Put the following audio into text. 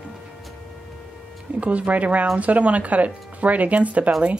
It goes right around, so I don't want to cut it right against the belly.